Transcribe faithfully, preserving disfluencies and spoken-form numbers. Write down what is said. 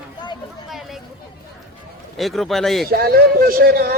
एक रुपयाला एक. शालेय पोषण.